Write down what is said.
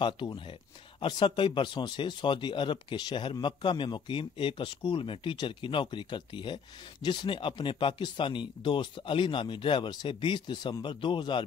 खातून है। अरसा कई बरसों से सऊदी अरब के शहर मक्का में मुकीम एक स्कूल में टीचर की नौकरी करती है, जिसने अपने पाकिस्तानी दोस्त अली नामी ड्राइवर से 20 दिसंबर 2000।